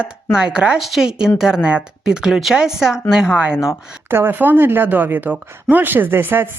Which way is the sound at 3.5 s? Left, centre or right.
Left.